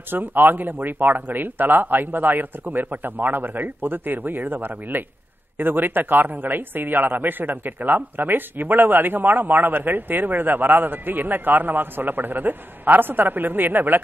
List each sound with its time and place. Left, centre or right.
0.1 s speech: right